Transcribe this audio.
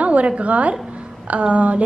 ورق غار.